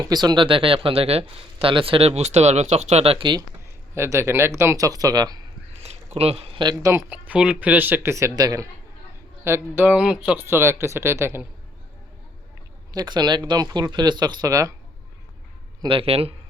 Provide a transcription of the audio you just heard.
পিছনটা দেখাই আপনাদেরকে, তাহলে সেটের বুঝতে পারবেন চকচকাটা কি। এই দেখেন, একদম চকচকা, কোনো একদম ফুল ফ্রেশ একটি সেট। দেখেন, একদম চকচকা একটি সেট। এই দেখেন, দেখছেন, একদম ফুল ফ্রেশ চকচকা। দেখেন।